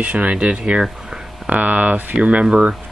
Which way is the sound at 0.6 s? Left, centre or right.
Right.